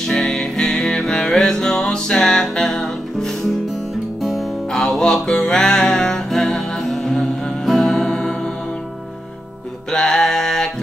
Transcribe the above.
Shame, there is no sound. I walk around with a black.